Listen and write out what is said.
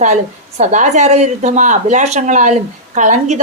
സദാചാരവിരുദ്ധമായ അഭിലാഷങ്ങളാലും കളങ്കിത.